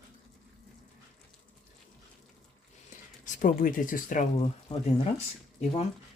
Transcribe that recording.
Спробуйте цю страву один раз, і вам